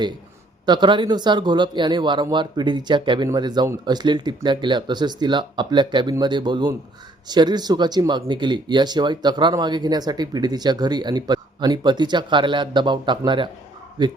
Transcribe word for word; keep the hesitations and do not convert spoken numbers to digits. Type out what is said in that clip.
तक्रारीनुसार घोलप याने वारंवार पीडितेच्या कॅबिनमध्ये जाऊन अश्लील टिप्पण्या केल्या, तसेच तिला आपल्या कॅबिनमध्ये बोलवून शरीरसुखाची मागणी केली. याशिवाय तक्रार मागे घेण्यासाठी पीडितेच्या घरी आणि प आणि पतीच्या कार्यालयात दबाव टाकणाऱ्या.